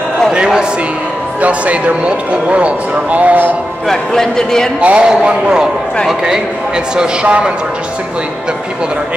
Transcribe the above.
They will see, they'll say there are multiple worlds that are all Right, blended in. All one world. Right. Okay? And so shamans are just simply the people that are